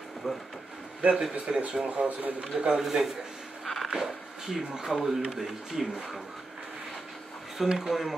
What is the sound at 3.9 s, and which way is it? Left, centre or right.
Speech, centre.